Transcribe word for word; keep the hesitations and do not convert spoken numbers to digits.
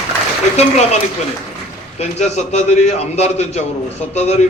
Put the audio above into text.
एकदम प्रामाणिकपणे त्यांच्या सत्ताधारी आमदार त्यांच्याबरोबर सत्ताधारी.